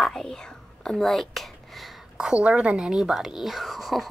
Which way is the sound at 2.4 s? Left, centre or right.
Right.